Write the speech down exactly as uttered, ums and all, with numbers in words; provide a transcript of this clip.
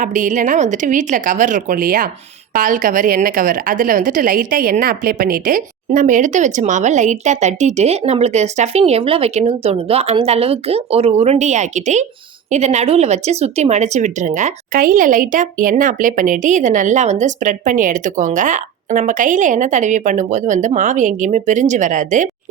அப்படி இல்லைன்னா வந்துட்டு வீட்டில் கவர் இருக்கும் இல்லையா, பால் கவர், எண்ணெய் கவர், அதில் வந்துட்டு லைட்டாக எண்ணெய் அப்ளை பண்ணிவிட்டு நம்ம எடுத்து வச்ச மாவை லைட்டாக தட்டிட்டு நம்மளுக்கு ஸ்டஃபிங் எவ்வளோ வைக்கணும்னு தோணுதோ அந்த அளவுக்கு ஒரு உருண்டி ஆக்கிட்டு இதை நடுவில் வச்சு சுற்றி மடித்து விட்டுருங்க. கையில் லைட்டாக எண்ணெய் அப்ளை பண்ணிவிட்டு இதை நல்லா வந்து ஸ்ப்ரெட் பண்ணி எடுத்துக்கோங்க. நம்ம கையில் எண்ணெய் தடவி பண்ணும்போது வந்து மாவு எங்கேயுமே பிரிஞ்சு வராது.